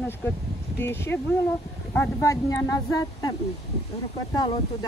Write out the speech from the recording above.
Немножко тише было, а 2 дня назад там грохотало туда.